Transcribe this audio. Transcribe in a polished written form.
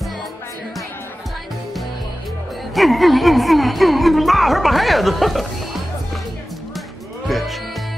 I hurt my hand. Bitch.